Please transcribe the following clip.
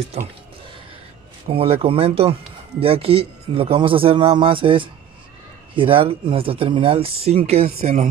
Listo. Como le comento, ya aquí lo que vamos a hacer nada más es girar nuestra terminal sin que se nos